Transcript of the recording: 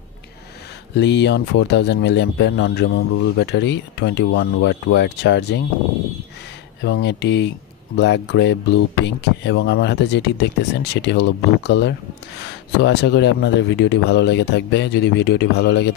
Li-ion 4000 milliampere non removable battery, 21 watt wire charging এবং এটি black, grey, blue, pink এবং আমার হাতে যেটি দেখতেছেন সেটি হলো blue colour. So আশা করি আপনাদের ভিডিওটি ভালো লেগে থাকবে। যদি ভিডিওটি ভালো লেগে